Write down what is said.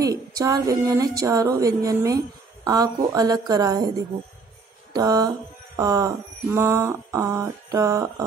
चार व्यंजन है, चारों व्यंजन में आ को अलग करा है। देखो ट आ म आ ट।